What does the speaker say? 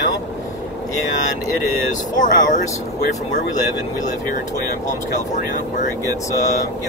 And it is 4 hours away from where we live, and we live here in 29 Palms, California, where it gets, you